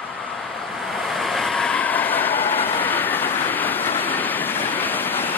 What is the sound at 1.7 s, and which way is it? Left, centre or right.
Train, left.